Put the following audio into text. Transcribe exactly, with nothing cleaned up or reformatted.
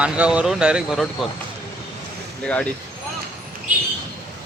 माणगाववरून direct भरडखोल आपली गाडी.